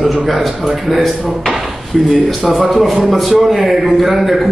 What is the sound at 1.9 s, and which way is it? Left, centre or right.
Speech, centre.